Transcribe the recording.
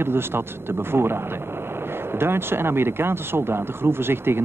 De stad te bevoorraden. De Duitse en Amerikaanse soldaten groeven zich tegen.